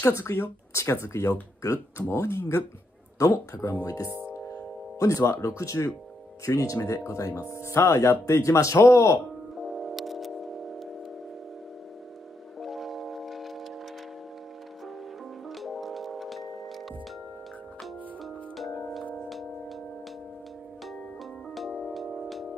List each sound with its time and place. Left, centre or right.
0.3 s speech: left
1.6 s speech: left
3.3 s speech: left
4.9 s speech: left
9.6 s music: centre
12.5 s music: centre
15.4 s music: centre
17.8 s music: centre
21.5 s music: centre